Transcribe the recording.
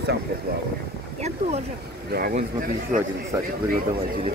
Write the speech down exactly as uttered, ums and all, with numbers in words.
Сам поплавал. Я тоже. Да, вон смотри, еще один, кстати, плывет, давай.